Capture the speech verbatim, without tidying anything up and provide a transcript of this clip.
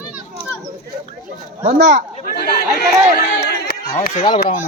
ಬಂದ. ಅವ ಸಿಗಲ್ಲ ಬಿಡ ಅವನು.